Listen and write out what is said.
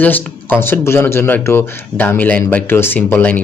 Just concept বোঝানোর জন্য একটু ডামি লাইন বা একটু সিম্পল লাইন।